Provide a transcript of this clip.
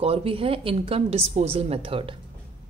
और भी है income disposal method.